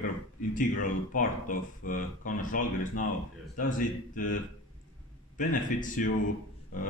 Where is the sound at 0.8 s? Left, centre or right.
Left.